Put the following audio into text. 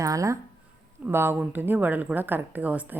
చాలా బాగుంటుంది, వడలు కూడా కరెక్ట్గా వస్తాయి.